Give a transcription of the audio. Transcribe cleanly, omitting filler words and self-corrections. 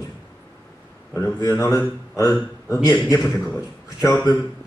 Ale ja mówię, no ale no nie, nie podziękować. Chciałbym